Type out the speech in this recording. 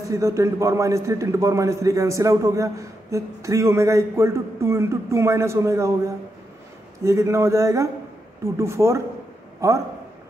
3, तो 10 to power -3, 10 to power -3 cancel out हो गया। ये 3 omega equal to 2 into 2 minus omega हो गया। ये कितना हो जाएगा? 2 2 4 और।